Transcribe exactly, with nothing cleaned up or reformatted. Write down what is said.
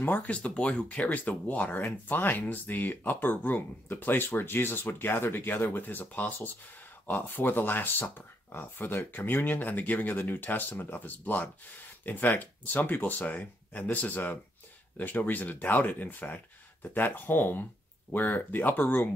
Mark is the boy who carries the water and finds the upper room, the place where Jesus would gather together with his apostles uh, for the Last Supper, uh, for the communion and the giving of the New Testament of his blood. In fact, some people say, and this is a, there's no reason to doubt it, in fact, that that home where the upper room